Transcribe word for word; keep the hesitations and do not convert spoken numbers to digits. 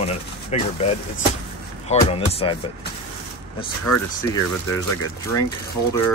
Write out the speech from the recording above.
On a bigger bed, it's hard on this side, but it's hard to see here, but there's like a drink holder.